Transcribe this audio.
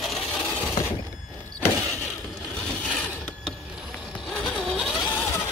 (no speech)